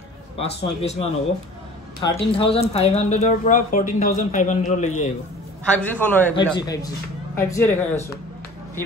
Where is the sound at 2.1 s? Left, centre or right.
Centre.